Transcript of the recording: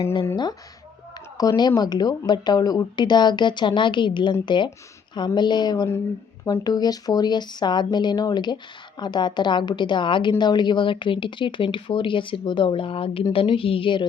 ಅಣ್ಣನ ಕೊನೆ ಮಗಳು. ಬಟ್ ಅವಳು ಹುಟ್ಟಿದಾಗ ಚೆನ್ನಾಗೇ ಇದ್ಲಂತೆ. ಆಮೇಲೆ ಒಂದು 2 ಇಯರ್ಸ್ 4 ಇಯರ್ಸ್ ಆದಮೇಲೇನೋ ಅವಳಿಗೆ ಅದು ಆ ಥರ ಆಗಿಬಿಟ್ಟಿದೆ. ಆಗಿಂದ ಅವಳಿಗೆ ಇವಾಗ 23-24 ಇಯರ್ಸ್ ಇರ್ಬೋದು. ಅವಳು ಆಗಿಂದನೂ ಹೀಗೆ ಇರೋದು.